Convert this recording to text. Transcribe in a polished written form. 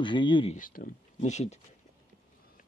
Уже юристом. Значит,